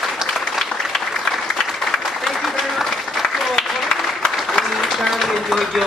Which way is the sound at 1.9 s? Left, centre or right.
Centre.